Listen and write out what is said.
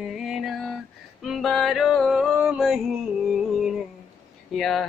ना 12 महीने। या।